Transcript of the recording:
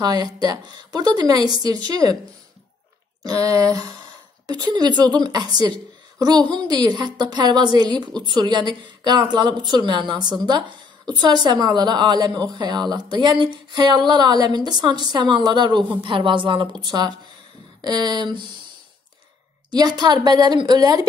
Nihayətdə. Burada demək istəyir ki, bütün vücudum əsir. Ruhum deyir, hətta pərvaz eləyib uçur, yəni qanadlanıb uçur mənasında. Uçar səmalara aləmi o xəyalatda. Yəni xəyallar aləmində sanki səmalara ruhum pərvazlanıb uçar. Yatar, bədənim ölər.